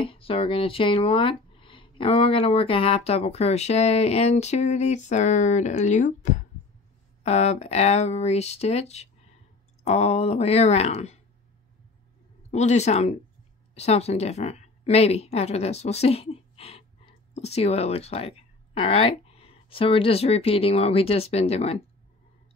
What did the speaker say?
So we're going to chain one, and we're going to work a half double crochet into the third loop of every stitch all the way around. We'll do something different. Maybe after this. We'll see. We'll see what it looks like. All right. So we're just repeating what we just been doing.